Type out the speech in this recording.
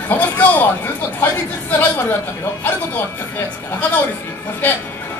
カモシカ王はずっと対立したライバルだったけど、あることがきっかけで仲直りし、そして。